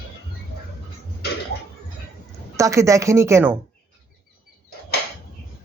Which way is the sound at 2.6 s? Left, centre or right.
Centre.